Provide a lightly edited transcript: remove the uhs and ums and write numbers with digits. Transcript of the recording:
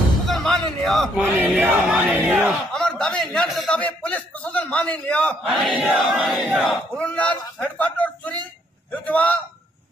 ମାନିନିଅ। ମାନିନିଅ, ମାନିନିଅ। ଆମର ଦାବି, ନ୍ୟାଯ୍ୟ ଦାବି ପୁଲିସ ପ୍ରଶାସନ ମାନିନିଅ। ଉଲୁଣ୍ଡା ହେଡକ୍ୱାର୍ଟର ଚୋରି ହେଉଥିବା।